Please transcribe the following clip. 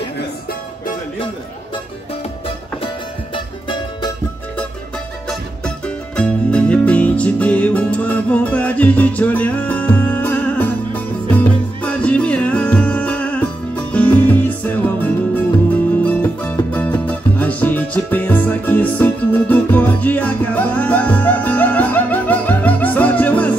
Coisa linda. De repente deu uma vontade de te olhar, admirar, isso é o amor. A gente pensa que isso tudo pode acabar. Só de eu.